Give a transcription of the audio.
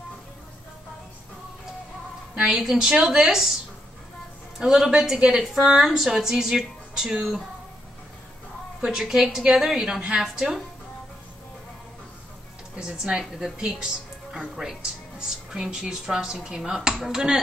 Now you can chill this a little bit to get it firm so it's easier to put your cake together. You don't have to, because it's nice. The peaks are great. This cream cheese frosting came out. We're gonna